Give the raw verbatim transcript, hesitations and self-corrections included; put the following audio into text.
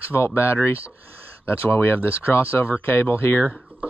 volt batteries. That's why we have this crossover cable here.